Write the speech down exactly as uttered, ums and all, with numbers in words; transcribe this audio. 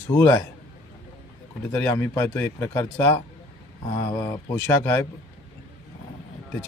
सूर आहे. कुठेतरी आम्ही पाहतो एक प्रकारचा अ, पोशाख आहे. त्याच्या.